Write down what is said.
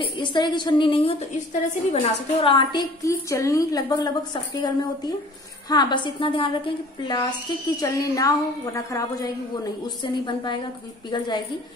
इस तरह की छन्नी नहीं है तो इस तरह से भी बना सकते हैं। और आटे की चलनी लगभग लगभग सबके घर में होती है। हाँ, बस इतना ध्यान रखें कि प्लास्टिक की चलनी ना हो, वरना खराब हो जाएगी, वो नहीं, उससे नहीं बन पाएगा क्योंकि पिघल जाएगी।